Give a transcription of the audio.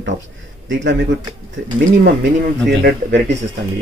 Tops. దీంట్లో మీకు minimum 300 varieties ఇస్తాను.